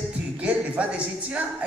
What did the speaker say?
תרגל לבד איזו יצירה.